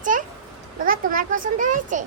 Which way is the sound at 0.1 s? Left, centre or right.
Right.